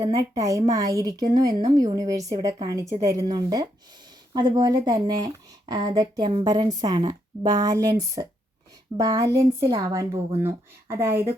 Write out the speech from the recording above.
Time ആയിരിക്കുന്നു എന്നും universe ഇവിടെ കാണിച്ചു തരുന്നുണ്ട്. അതുപോലെ തന്നെ the temperance ആണ്, ബാലൻസിലാവാൻ പോകുന്നു. അതായത്.